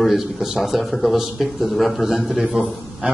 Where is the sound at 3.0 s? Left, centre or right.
Right.